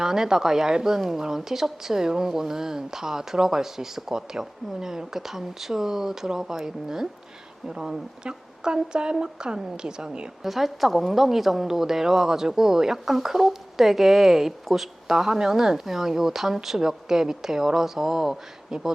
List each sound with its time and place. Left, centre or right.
0.0 s a woman's voice: centre
10.4 s a woman's voice: centre